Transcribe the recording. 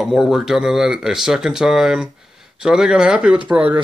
More work done on that a second time. So I think I'm happy with the progress.